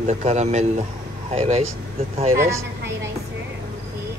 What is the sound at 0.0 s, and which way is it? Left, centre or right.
A man's voice, right.